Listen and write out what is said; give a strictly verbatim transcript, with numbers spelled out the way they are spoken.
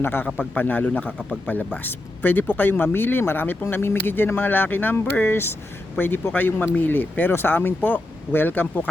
Nakakapagpanalo, nakakapagpalabas. Pwede po kayong mamili, marami pong namimigay dyan ng mga lucky numbers. Pwede po kayong mamili. Pero sa amin po, welcome po.